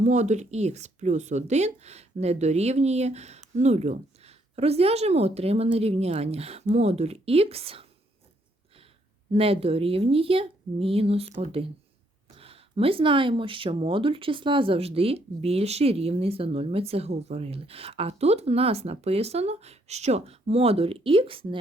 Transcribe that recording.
Модуль х плюс 1 не дорівнює 0. Розв'яжемо отримане рівняння. Модуль х не дорівнює мінус 1. Ми знаємо, що модуль числа завжди більший рівний за 0. Ми це говорили. А тут в нас написано, що модуль х не